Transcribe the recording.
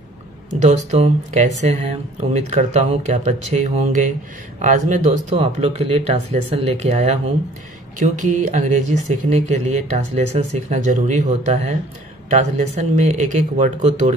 दोस्तों कैसे हैं? उम्मीद करता हूं कि आप अच्छे ही होंगे। आज मैं दोस्तों आप लोग के लिए ट्रांसलेशन लेके आया हूं, क्योंकि अंग्रेजी सीखने के लिए ट्रांसलेशन सीखना ज़रूरी होता है। ट्रांसलेशन में एक एक वर्ड को तोड़।